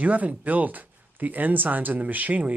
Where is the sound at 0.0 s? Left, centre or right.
Right.